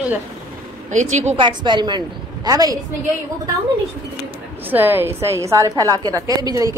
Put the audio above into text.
उधर ये चीकू का एक्सपेरिमेंट है भाई। इसमें यही वो बताओ ना निशु की। सही सही, सारे फैला के रखे बिजली के।